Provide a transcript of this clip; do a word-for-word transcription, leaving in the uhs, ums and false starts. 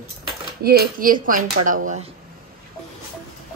ये ये कॉइन पड़ा हुआ है।